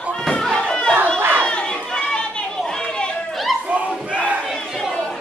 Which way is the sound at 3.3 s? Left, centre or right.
Centre.